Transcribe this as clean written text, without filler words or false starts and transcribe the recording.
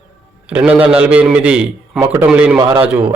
248 మకుటం లేని మహారాజు.